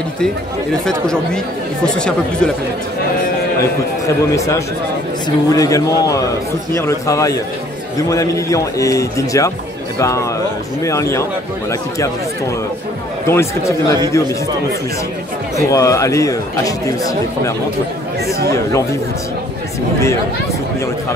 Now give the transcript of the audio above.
Et le fait qu'aujourd'hui, il faut se soucier un peu plus de la planète. Écoute, très beau message. Si vous voulez également soutenir le travail de mon ami Lilian et d'India, eh ben, je vous mets un lien, voilà, cliquable juste dans le descriptif de ma vidéo, mais juste en dessous ici, pour aller acheter aussi les premières montres si l'envie vous dit, si vous voulez soutenir le travail.